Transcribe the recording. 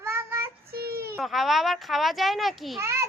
হাওয়া আবার খাওয়া যায় নাকি?